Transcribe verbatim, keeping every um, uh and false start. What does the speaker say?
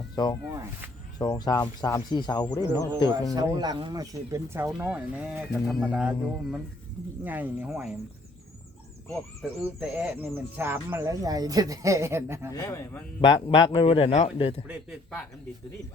สอง โอ้ย สองสามสามสี่เสาผู้ได้เนาะเติบหนึง เสา เลย หลังมันสิเป็นเสาน้อยแน่ก็ธรรมดาอยู่มันใหญ่นี่ห้วยพวกตะอื้อตะแอะนี่มันสามมันแล้วใหญ่แท้ๆนะ แล้วมัน บากบากเลยบ่ได้เนาะเด้อ เปรี้ยเปรี้ยป้ากันดินตัวนี้